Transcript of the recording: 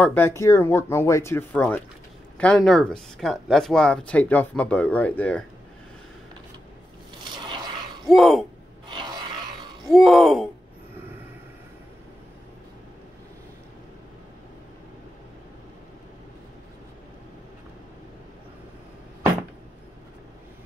Start back here and work my way to the front. Kind of nervous. That's why I've taped off my boat right there. Whoa! Whoa!